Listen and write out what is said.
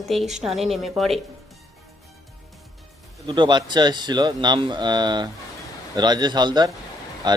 স্নানে নেমে পড়ে। দুটো বাচ্চা এসেছিল, নাম রাজেশ হালদার আর।